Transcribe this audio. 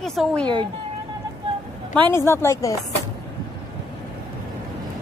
Is so weird. Mine is not like this.